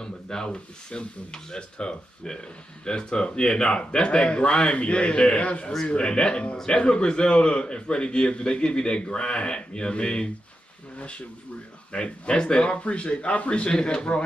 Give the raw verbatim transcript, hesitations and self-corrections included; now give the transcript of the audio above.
I'ma die with the symptoms. That's tough. Yeah. That's tough. Yeah, nah, that's that grimy yeah, right there. That's real. And that uh, that's what Griselda and Freddie Gibbs do. They give you that grime. You know what I mean? Man, that shit was real. That, that's I, that. I appreciate I appreciate that, bro.